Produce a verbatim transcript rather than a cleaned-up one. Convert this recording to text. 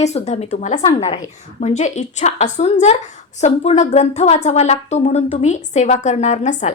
ते सुद्धा मी तुम्हाला सांगणार आहे. म्हणजे इच्छा असून जर संपूर्ण ग्रंथ वाचावा लागतो म्हणून तुम्ही सेवा करणार नसाल.